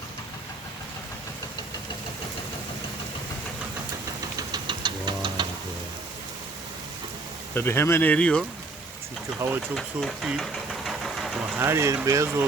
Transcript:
Vay be. Tabii hemen eriyor. Çünkü hava çok soğuk değil. Ama her yerin beyaz oldu.